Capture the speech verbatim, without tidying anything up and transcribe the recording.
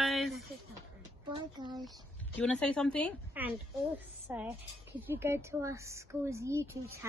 Guys. Bye guys. Do you want to say something? And also, could you go to our school's YouTube channel?